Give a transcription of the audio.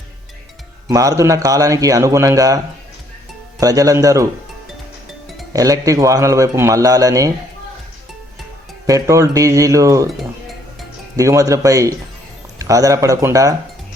మారుతున్న కాలానికి అనుగుణంగా ప్రజలందరూ ఎలక్ట్రిక్ వాహనాల వైపు మళ్ళాలని, పెట్రోల్ డీజిలు దిగుమతులపై ఆధారపడకుండా.